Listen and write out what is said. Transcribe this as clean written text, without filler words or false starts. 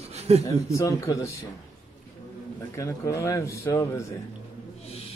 הם צאן קודשים. לכן קוראים להם שור וזה.